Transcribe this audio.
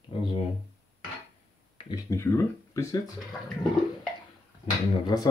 Also echt nicht übel bis jetzt. Mal eben das Wasser.